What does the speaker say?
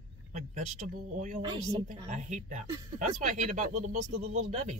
Like vegetable oil or something. I hate that. That's what I hate about most of the Little Debbie's.